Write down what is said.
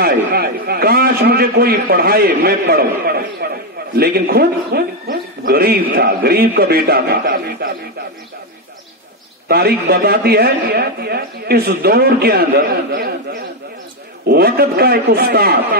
काश मुझे कोई पढ़ाए, मैं पढ़ूं। लेकिन खुद गरीब था, गरीब का बेटा था। तारीख बताती है इस दौर के अंदर वक्त का एक उस्ताद।